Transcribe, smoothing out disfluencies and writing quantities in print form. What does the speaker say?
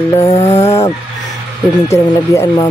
Love. Pirminti naman nabiyaan, mga